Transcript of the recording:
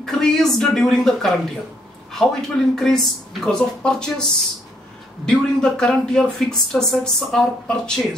Increased during the current year. How it will increase? Because of purchase. During the current year, fixed assets are purchased.